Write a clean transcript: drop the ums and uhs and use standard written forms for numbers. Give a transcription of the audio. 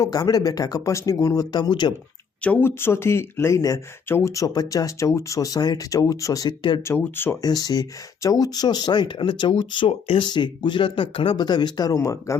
ગામડે બેઠા કપાસની ગુણવત્તા મુજબ 1400થી લઈને 1450, 1460, 1470, 1480, 1460 અને 1480 ગુજરાતના ઘણા બધા વિસ્તારોમાં.